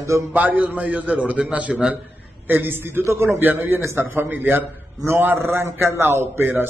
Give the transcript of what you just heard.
En varios medios del orden nacional, el Instituto Colombiano de Bienestar Familiar no arranca la operación.